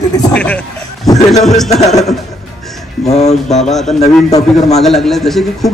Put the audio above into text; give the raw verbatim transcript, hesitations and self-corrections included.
पहिला प्रश्न. मग बाबा आता नवीन टॉपिकवर मागे लागले, जसे की खूप.